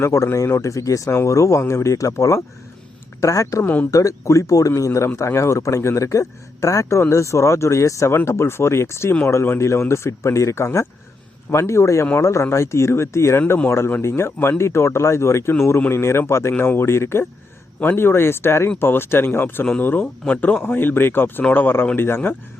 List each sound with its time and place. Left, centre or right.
0.0 s a man's voice: left
3.6 s speech: left
3.9 s a man's voice: left